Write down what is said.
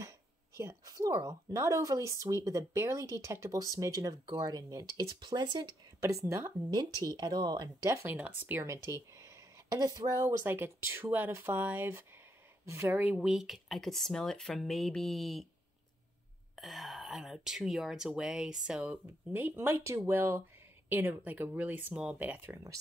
Yeah, floral, not overly sweet, with a barely detectable smidgen of garden mint. It's pleasant, but it's not minty at all, and definitely not spearminty. And the throw was like a 2 out of 5, very weak. I could smell it from maybe, I don't know, 2 yards away. So might do well in a really small bathroom or